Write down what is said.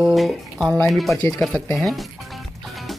Online भी purchase कर सकते हैं।